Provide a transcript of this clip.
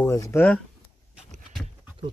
USB.